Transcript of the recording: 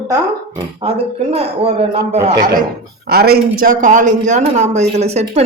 அதுக்குன்னு ஒரு நம்ம அரை இன்ச்சா கால் இன்ச்சான்னு நம்ம இதில் செட் பண்ணி.